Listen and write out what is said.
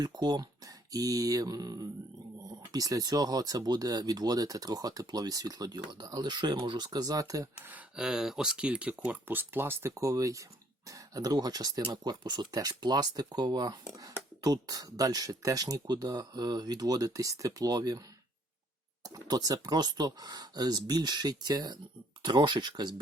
І після цього це буде відводити трохи тепло від світлодіода. Але що я можу сказати? Оскільки корпус пластиковий, друга частина корпусу теж пластикова, тут далі теж нікуди відводитись теплові, то це просто збільшить, трошечки.